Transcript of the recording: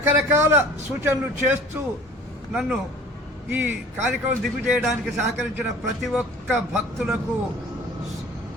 రకరకాల సూచనలు చేస్తూ నన్ను ఈ కార్యక్రమం దిగ్విజయడానికి సహకరించిన ప్రతి ఒక్క భక్తులకు.